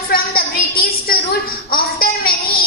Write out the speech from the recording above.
From the British to rule. After many